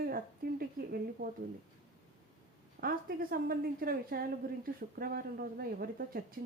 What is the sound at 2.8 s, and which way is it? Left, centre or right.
Speech, right.